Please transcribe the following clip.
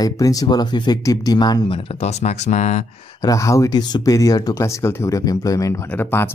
Principle of effective demand भनेर 10 मार्क्समा र how it is superior to classical theory of employment भनेर 5।